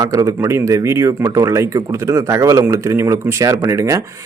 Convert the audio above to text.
பார்க்குறதுக்கு முன்னாடி இந்த வீடியோவுக்கு மட்டும் ஒரு லைக் கொடுத்துட்டு இந்த தகவலை உங்களுக்கு தெரிஞ்சவங்களுக்கும் ஷேர் பண்ணிவிடுங்க.